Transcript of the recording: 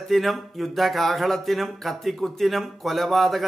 ത്തിനും യുദ്ധകാഹളത്തിനും കത്തിക്കുത്തിനും കൊലപാതക.